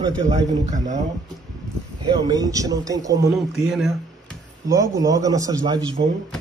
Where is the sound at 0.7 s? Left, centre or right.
Right.